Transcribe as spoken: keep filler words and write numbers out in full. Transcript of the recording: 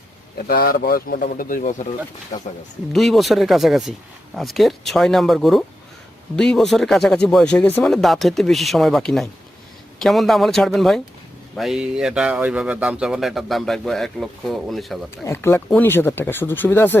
এটার বয়স মোটামুটি দুই বছরের কাছাকাছি। দুই বছরের কাছাকাছি। আজকের ছয় নাম্বার গরু, দুই বছরের কাছাকাছি বয়স হয়ে গেছে, মানে দাঁত হইতে বেশি সময় বাকি নাই। কেমন দাম হলে ছাড়বেন ভাই? ভাই, এটা ওইভাবে দাম চাবো না, এটার দাম রাখবো এক লক্ষ উনিশ হাজার টাকা। এক লাখ উনিশ হাজার টাকা। সুযোগ সুবিধা আছে?